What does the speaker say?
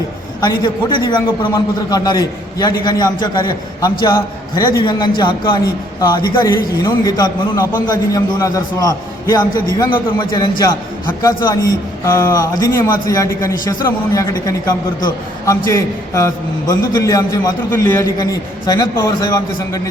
आणि ते खोटे दिव्यांग प्रमाणपत्र काढणारे या ठिकाणी आमच्या खऱ्या दिव्यांगांचे हक्क आणि अधिकार हे हिनवून घेतात. म्हणून अपंग अधिनियम 2016 हे आमच्या दिव्यांग कर्मचाऱ्यांच्या हक्काचं आणि अधिनियमाचं या ठिकाणी शस्त्र म्हणून या ठिकाणी काम करतं. आमचे बंधुतुल्य, आमचे मातृतुल्य या ठिकाणी साईनाथ पवार साहेब आमच्या संघटनेचे.